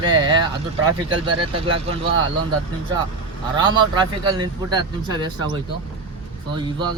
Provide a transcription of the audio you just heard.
ಅದು ಟ್ರಾಫಿಕಲ್ಲಿ ಬೇರೆ ತಗ್ಲಾಕೊಂಡ್ವಾ. ಅಲ್ಲೊಂದು 10 ನಿಮಿಷ ಆರಾಮಾಗಿ ಟ್ರಾಫಿಕಲ್ಲಿ ನಿಂತ್ಬಿಟ್ಟೆ, 10 ನಿಮಿಷ ವೇಸ್ಟ್ ಆಗೋಯ್ತು. ಸೊ ಇವಾಗ.